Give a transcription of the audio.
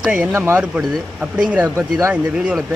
என்ன மாறுபடுது அப்படிங்கிறத பற்றி தான் இந்த வீடியோவில்.